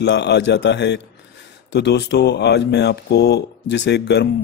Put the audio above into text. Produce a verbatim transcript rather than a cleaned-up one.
आ जाता है। तो दोस्तों, आज मैं आपको जिसे गर्म।